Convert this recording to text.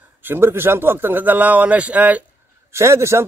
Shimbirka shantu agtanka galaawana sheega.